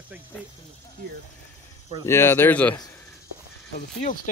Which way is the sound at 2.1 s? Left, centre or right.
Centre.